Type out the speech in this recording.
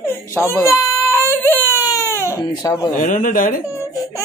Shop పోదాం. Shop పోదాం. ఏడండి daddy?